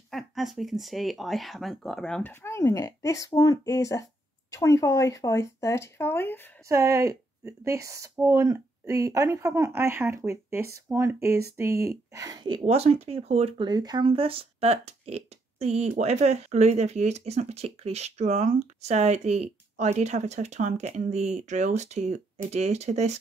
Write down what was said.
And as we can see, I haven't got around to framing it. This one is a 25 by 35. So this one, the only problem I had with this one is it was meant to be a poured glue canvas, but the whatever glue they've used isn't particularly strong. So I did have a tough time getting the drills to adhere to this.